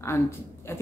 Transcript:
And I think.